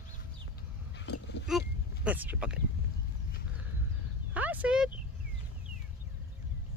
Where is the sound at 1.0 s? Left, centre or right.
Left.